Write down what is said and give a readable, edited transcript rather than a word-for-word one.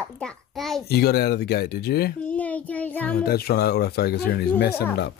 You got out of the gate, did you? No, Oh, Dad's trying to autofocus here and he's messing it up.